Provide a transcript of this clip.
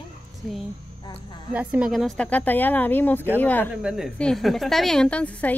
Sí. Ajá. Lástima que no está Cata, ya la vimos que iba. Ya no tarden en venir. Sí, está bien, entonces ahí.